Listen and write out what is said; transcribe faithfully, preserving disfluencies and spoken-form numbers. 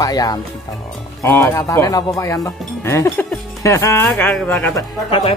Pak Yanto. Kata-katane napa, Pak Yanto? Eh? Kata-kata kata.